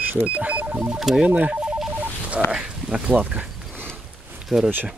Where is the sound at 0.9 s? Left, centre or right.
Centre.